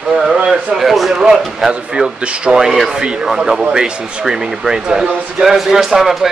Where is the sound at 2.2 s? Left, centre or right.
Right.